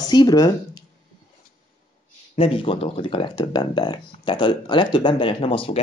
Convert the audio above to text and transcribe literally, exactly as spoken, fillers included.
Szívről nem így gondolkodik a legtöbb ember. Tehát a, a legtöbb embernek nem az fog